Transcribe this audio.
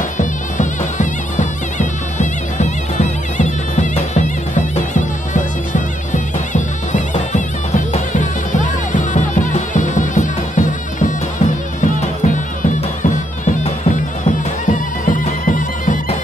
(no speech)